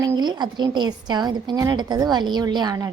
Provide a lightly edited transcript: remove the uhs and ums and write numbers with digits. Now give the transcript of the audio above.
ആണെങ്കിൽ അത്രയും ടേസ്റ്റ് ആവും. ഇതിപ്പോൾ ഞാൻ എടുത്തത് വലിയ ഉള്ളിയാണ്.